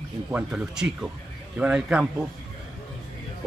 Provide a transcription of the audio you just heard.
En cuanto a los chicos que van al campo,